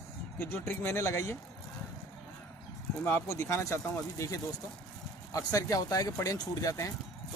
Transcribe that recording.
कि जो ट्रिक मैंने लगाई है वो मैं आपको दिखाना चाहता हूँ। अभी देखिए दोस्तों, अक्सर क्या होता है कि पड़ियन छूट जाते हैं। तो